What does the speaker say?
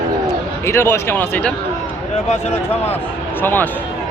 এটার বয়স কেমন আছে এটা? এটার বয়স হলো 6 মাস। 6 মাস।